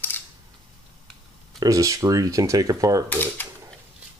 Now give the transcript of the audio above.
There's a screw you can take apart, but